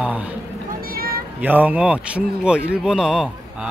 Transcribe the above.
영어, 중국어, 일본어.